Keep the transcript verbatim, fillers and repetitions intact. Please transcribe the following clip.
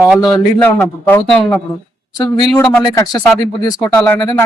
వాళ్ళు లీడ్ లో ఉన్నప్పుడు, ప్రభుత్వం ఉన్నప్పుడు. సో వీళ్ళు కూడా మళ్ళీ కక్ష సాధింపు తీసుకోవటాలు అనేది నాకు.